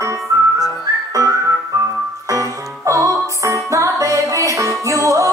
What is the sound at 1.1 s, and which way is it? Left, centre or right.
Music, right.